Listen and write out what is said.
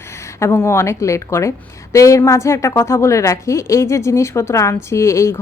এবং ও অনেক লেট করে। তো এর মাঝে একটা কথা বলে রাখি, এই যে জিনিসপত্র আনছি, এই